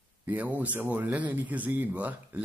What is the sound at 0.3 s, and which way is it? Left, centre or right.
Speech, right.